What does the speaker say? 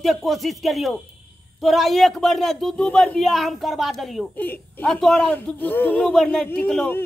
कोशिश केलियो तोरा एक बार नहीं दू दू बार बियाह हम करवा देलियो आ तोरा दुनू बार नहीं टिकलो।